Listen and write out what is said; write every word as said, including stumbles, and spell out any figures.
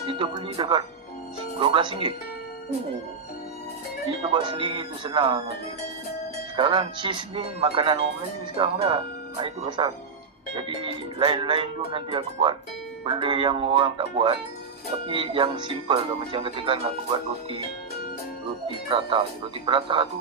Kita beli dekat dua belas ringgit. Uh, kita buat sendiri tu senang aja. Sekarang cheese ni makanan orang Melayu sekarang dah. Ha, itu pasal. Jadi lain-lain tu nanti aku buat benda yang orang tak buat, tapi yang simple lah. Macam katakan aku buat roti, roti prata. Roti prata tu.